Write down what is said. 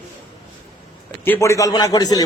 কি পরিকল্পনা করেছিলি?